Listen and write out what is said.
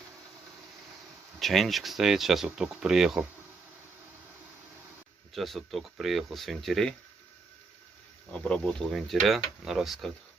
Чайничек стоит, сейчас вот только приехал. Сейчас вот только приехал с винтирей. Обработал вентиля на раскатах.